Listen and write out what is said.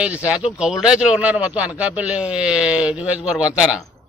5% కౌలు రైతులు ఉన్నారు మొత్తం అనకాపల్లి నియోజకవర్గం అంతానా.